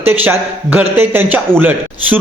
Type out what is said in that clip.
प्रत्यक्षात घडते त्यांच्या उलट.